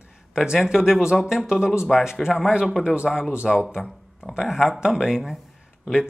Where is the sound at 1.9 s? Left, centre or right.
Centre.